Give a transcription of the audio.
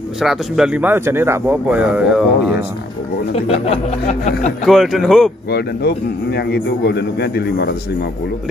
195 jane ra apa-apa ya. Oh, yes, apa-apa nanti gampang. Golden Hope. Golden Hope yang itu Golden Hope-nya di 550.